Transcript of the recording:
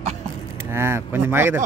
కొంచెం.